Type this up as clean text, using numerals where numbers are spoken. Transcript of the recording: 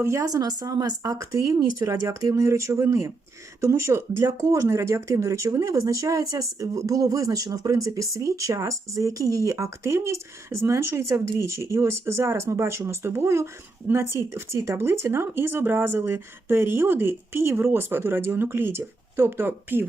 Пов'язано саме з активністю радіоактивної речовини, тому що для кожної радіоактивної речовини було визначено, в принципі, свій час, за який її активність зменшується вдвічі. І ось зараз ми бачимо з тобою в цій таблиці нам і зобразили періоди піврозпаду радіонуклідів, тобто пів.